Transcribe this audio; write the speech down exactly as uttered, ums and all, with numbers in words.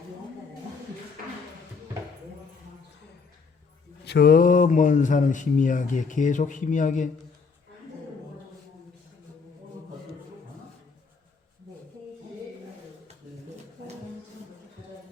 저 먼 산은 희미하게, 계속 희미하게.